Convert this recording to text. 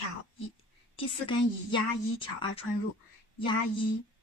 一，第四根以压一挑二穿入，压一。